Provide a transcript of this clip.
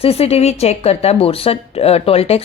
CCTV check કરતા Borsad toll tax.